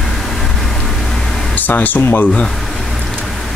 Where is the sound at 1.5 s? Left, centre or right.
Left.